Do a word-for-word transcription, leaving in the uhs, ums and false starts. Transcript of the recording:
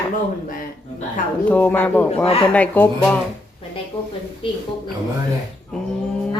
บ่เพิ่นว่าเขา เพิ่นโทรมาบอกว่าเพิ่นได้กบบ่ เพิ่นได้กบเพิ่นปิ้งกบเลย เอามาเลย อืม